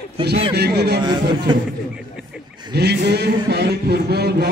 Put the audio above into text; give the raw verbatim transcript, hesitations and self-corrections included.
Kusha. ढिंगुर football.